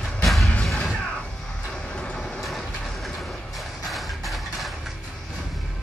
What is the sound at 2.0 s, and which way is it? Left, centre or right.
Vehicle, centre.